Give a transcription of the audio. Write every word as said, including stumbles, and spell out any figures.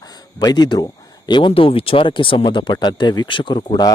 ಬೈದಿದ್ರು. ಈ ಒಂದು ವಿಚಾರಕ್ಕೆ ಸಂಬಂಧಪಟ್ಟಂತೆ ವೀಕ್ಷಕರು ಕೂಡ.